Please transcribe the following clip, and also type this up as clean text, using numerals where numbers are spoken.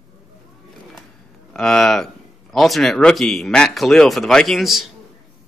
Alternate rookie, Matt Kalil for the Vikings.